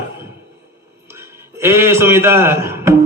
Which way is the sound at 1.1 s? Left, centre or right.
Centre.